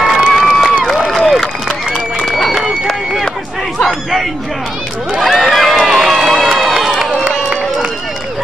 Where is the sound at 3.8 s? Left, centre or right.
Centre.